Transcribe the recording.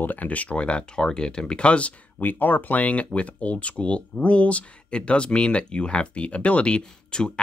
And destroy that target. And because we are playing with old school rules, it does mean that you have the ability to